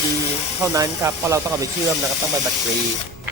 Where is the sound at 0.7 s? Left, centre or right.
Centre.